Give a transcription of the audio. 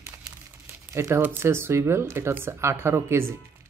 এটা হচ্ছে সুইবেল, এটা হচ্ছে 18 কেজি।